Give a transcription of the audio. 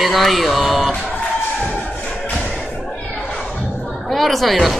ないよ。はい、アルさんいらっしゃい。